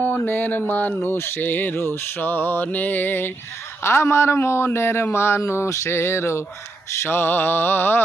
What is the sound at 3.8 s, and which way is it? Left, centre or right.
Speech, left.